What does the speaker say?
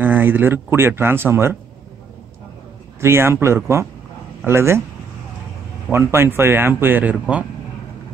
இதில் இருக்கக்கூடிய டிரான்ஸ்ஃபார்மர் 3 ஆம்பில் இருக்கும் அல்லது 1.5 ஆம்பியர் இருக்கும்.